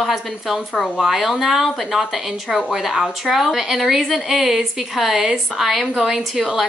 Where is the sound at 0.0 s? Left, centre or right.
Centre.